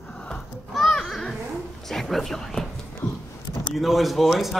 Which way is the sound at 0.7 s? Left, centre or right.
Centre.